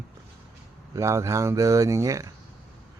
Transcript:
ราวทางเดินอย่างเงี้ย